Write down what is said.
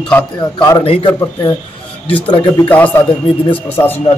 उठाते हैं, कार्य नहीं कर पाते हैं। जिस तरह के विकास आदरणीय दिनेश प्रसाद सिन्हा।